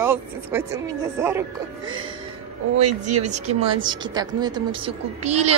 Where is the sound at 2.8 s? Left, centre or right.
Right.